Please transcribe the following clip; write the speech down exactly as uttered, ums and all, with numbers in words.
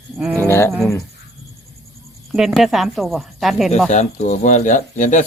นี่แหละอืม เล่นแต่สามตัวบ่ตัดเล่นบ่ แต่สามตัวบ่เหลือเหลือแต่